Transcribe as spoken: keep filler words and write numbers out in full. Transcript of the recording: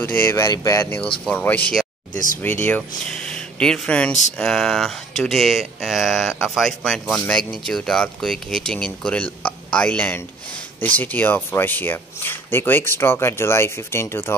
Today, very bad news for Russia. This video, dear friends, uh, today uh, a five point one magnitude earthquake hitting in Kuril Island, the city of Russia. The quake struck at July fifteenth, two thousand.